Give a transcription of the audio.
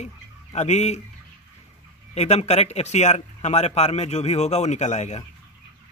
अभी एकदम correct FCR हमारे फार्म में जो भी होगा वो निकल आएगा।